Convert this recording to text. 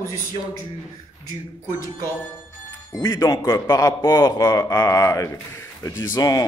Position du CODICOR? Oui, donc par rapport à, disons,